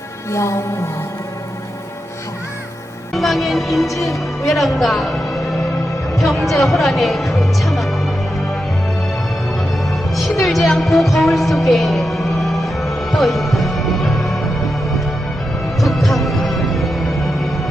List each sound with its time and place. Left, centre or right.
0.3 s music: left
3.1 s speech: centre
10.2 s music: centre
15.8 s music: centre